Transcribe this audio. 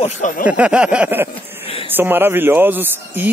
São maravilhosos e